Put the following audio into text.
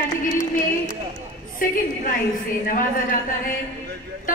Category में second prize से नवाजा जाता है।